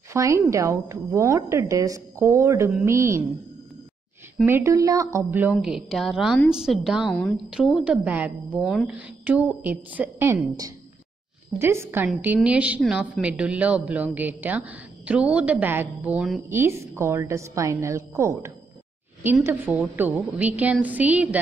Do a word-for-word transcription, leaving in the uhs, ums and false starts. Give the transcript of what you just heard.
Find out what does cord mean. Medulla oblongata runs down through the backbone to its end. This continuation of medulla oblongata through the backbone is called a spinal cord. In the photo, we can see that.